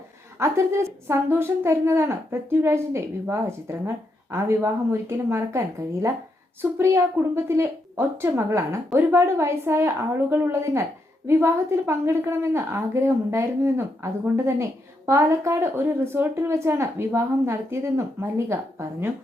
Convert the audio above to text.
അത്തരത്തിൽ സന്തോഷം തരുന്നതാണ് പൃഥ്വിരാജിന്റെ വിവാഹ ചിത്രങ്ങൾ. ആ വിവാഹം ഒരിക്കലും മറക്കാൻ കഴിയില്ല. സുപ്രിയ കുടുംബത്തിലെ ഒറ്റ മകളാണ്. ഒരുപാട് വയസ്സായ ആളുകളുള്ളതിനാൽ വിവാഹത്തിൽ പങ്കെടുക്കണമെന്ന് ആഗ്രഹമുണ്ടായിരുന്നുവെന്നും അതുകൊണ്ട് തന്നെ പാലക്കാട് ഒരു റിസോർട്ടിൽ വെച്ചാണ് വിവാഹം നടത്തിയതെന്നും മല്ലിക പറഞ്ഞു.